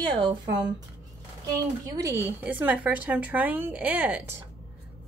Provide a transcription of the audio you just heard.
From Game Beauty. This is my first time trying it.